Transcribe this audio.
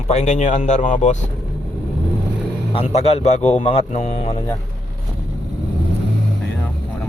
Pakinggan nyo yung andar, mga boss. Ang tagal bago umangat nung ano niya. Ayun oh, walang